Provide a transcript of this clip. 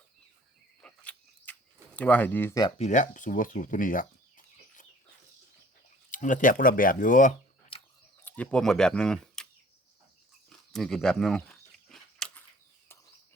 จะว่าให้ดีแซ่บพี่แหละสูตรตัวนี้อะ มันก็แซ่บคนละแบบอยู่ ญี่ปุ่นก็แบบหนึ่ง นี่ก็แบบหนึ่ง